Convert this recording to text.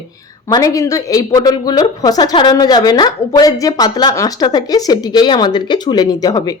মানে কিন্তু এই পটলগুলোর খোসা ছাড়ানো যাবে না, উপরের যে পাতলা আঁশটা থাকে সেটিকেই আমাদেরকে ছুলে নিতে হবে।